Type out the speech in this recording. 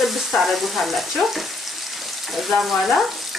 ጥብስ ታደርጉታላችሁ። ከዛ በኋላ።